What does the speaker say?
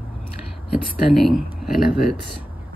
It's stunning. I love it.